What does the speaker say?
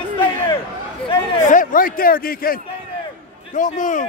Stay there. Stay there. Sit right there, Deacon. Don't move.